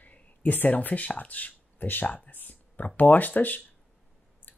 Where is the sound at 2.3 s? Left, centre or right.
Left.